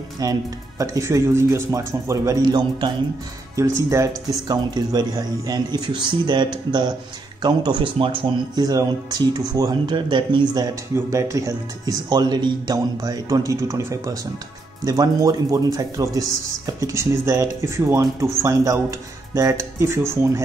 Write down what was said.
But if you're using your smartphone for a very long time, you'll see that this count is very high. And if you see that the count of your smartphone is around 300 to 400, that means that your battery health is already down by 20 to 25%. The one more important factor of this application is that if you want to find out that if your phone